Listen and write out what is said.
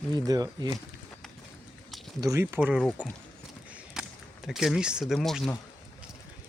Відео і другі пори року. Таке місце, де можна.